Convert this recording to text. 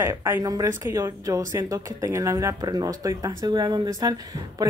Hay nombres que yo siento que están en la Biblia, pero no estoy tan segura dónde están. Por